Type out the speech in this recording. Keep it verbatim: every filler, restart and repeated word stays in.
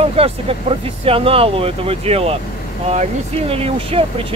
Вам кажется, как профессионалу этого дела, а не сильно ли ущерб причинен?